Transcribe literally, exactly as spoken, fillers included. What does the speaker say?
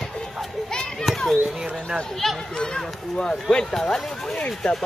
Tienes que venir, Renato, tienes que venir a jugar. Vuelta, dale vuelta.